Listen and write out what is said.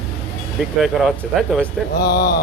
বিক্রয় করা হচ্ছে, তাই তো ভাইস্তে?